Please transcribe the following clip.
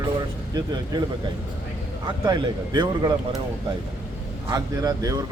2 ವರ್ಷ ಕೇಳಬೇಕಾಗಿತ್ತು. ಆಗ್ತಾ ಇಲ್ಲ. ಈಗ ದೇವರುಗಳ ಮೊರೆ ಹೋಗ್ತಾ ಇದೆ. ಆಗ್ದಿರ ದೇವ್ರ.